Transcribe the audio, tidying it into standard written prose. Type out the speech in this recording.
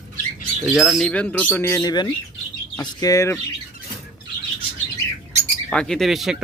তো যারা নেবেন দ্রুত নিয়ে নেবেন। আজকের পাখিতে বেশি একটা।